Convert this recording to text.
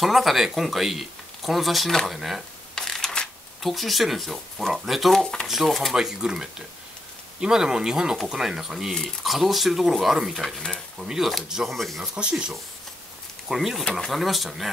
その中で今回この雑誌の中でね、特集してるんですよ。ほら、レトロ自動販売機グルメって。今でも日本の国内の中に稼働してるところがあるみたいでね、これ見てください。自動販売機懐かしいでしょ。これ見ることなくなりましたよね。